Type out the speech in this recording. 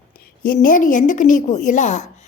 నేను ఎందుకు నీకు ఇలా